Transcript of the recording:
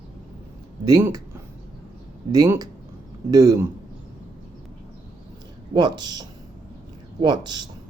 Drink, drink ดื่ม Watch, watch.